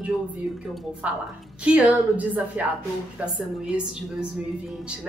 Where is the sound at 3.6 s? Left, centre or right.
Centre.